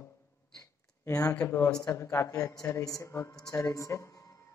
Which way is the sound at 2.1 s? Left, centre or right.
Left.